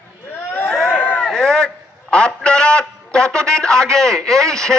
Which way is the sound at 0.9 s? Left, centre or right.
Centre.